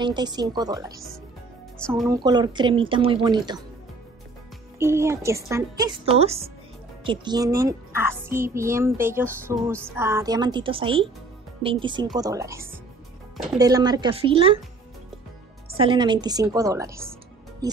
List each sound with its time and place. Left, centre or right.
0.0 s a woman's voice: centre
1.8 s speech: centre
2.0 s a woman's voice: centre
4.7 s a woman's voice: centre
15.7 s a woman's voice: centre